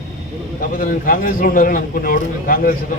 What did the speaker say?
కాకపోతే నేను కాంగ్రెస్లో ఉండాలని అనుకునేవాడు. నేను కాంగ్రెస్.